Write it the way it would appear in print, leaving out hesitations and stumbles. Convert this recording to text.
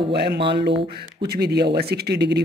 हुआ है, मान लो कुछ भी दिया हुआ है, 60 डिग्री।